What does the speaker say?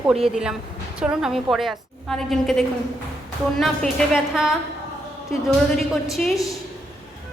করিয়ে দিলাম। চলুন আমি পরে আসি। আরেকজনকে দেখুন, তোর না পেটে ব্যথা, তুই দৌড়াদৌড়ি করছিস।